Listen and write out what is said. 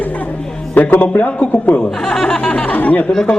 Як коноплянку купили? Ні, ти не коноплянку.